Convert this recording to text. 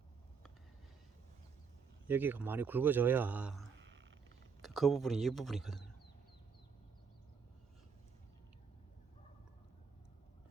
여기가 많이 굵어져야 그 부분이 이 부분이거든요.